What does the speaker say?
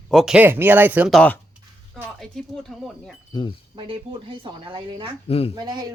โอเค มีอะไรเสริมต่อ ก็ไอ้ที่พูดทั้งหมดเนี่ย อืม ไม่ได้พูดให้สอนอะไรเลยนะ อืม ไม่ได้ให้